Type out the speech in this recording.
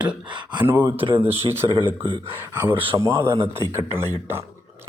அனுபவித்திருந்த சீஷர்களுக்கு அவர் சமாதானத்தை கட்டளையிட்டார்.